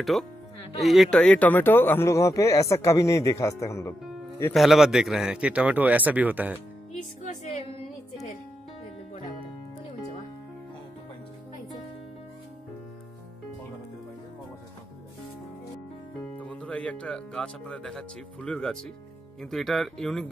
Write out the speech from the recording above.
ये टोमेटो हम लोग वहाँ पे ऐसा कभी नहीं देखा आज तक हम लोग, ये पहला बार देख रहे हैं कि टोमेटो ऐसा भी होता है। इसको से नीचे फिर बड़ा बड़ा तो नहीं हुन्छ। তো বন্ধুরা, এই একটা গাছ আপনাদের দেখাচ্ছি, ফুলের গাছই, কিন্তু এটার ইউনিক।